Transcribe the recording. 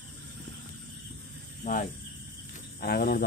Bhai, ar agonor.